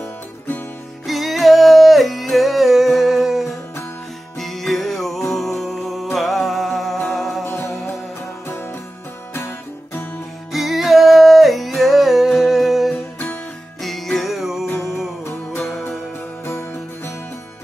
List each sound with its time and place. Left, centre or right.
0.0 s music: left
1.0 s music: centre
8.5 s music: left
10.5 s music: centre
15.2 s music: left